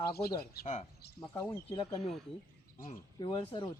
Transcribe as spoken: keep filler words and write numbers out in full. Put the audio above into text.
अगोदर हां मका उंचीला कमी होती, हम्म. पिवळसर होती.